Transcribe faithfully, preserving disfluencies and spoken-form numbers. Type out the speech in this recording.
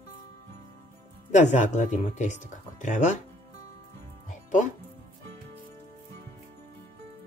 Da zagladimo testo kako treba. Lepo.